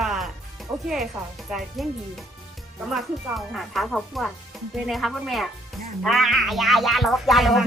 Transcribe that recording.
โอเคค่ะก็ยังดี ก็มาคือเก่า ถามครอบครัวเป็นไงคะคุณแม่ อย่าลบอย่าลบ